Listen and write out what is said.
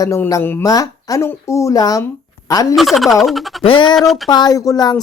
Tanong ng ma, anong ulam? Anli sabaw. Pero payo ko lang.